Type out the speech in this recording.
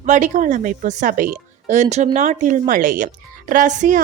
வடிகாலமைப்பு சபை. இன்றும் நாட்டில் மழை. ரஷ்ய